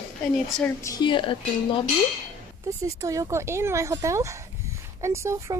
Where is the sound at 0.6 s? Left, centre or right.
Centre.